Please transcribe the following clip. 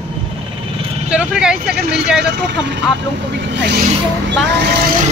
चलो फिर गाइस अगर मिल जाएगा तो हम आप लोगों को भी दिखाएंगे, ठीक है, बाय।